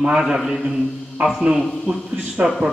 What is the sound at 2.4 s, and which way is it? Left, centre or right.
Speech, centre.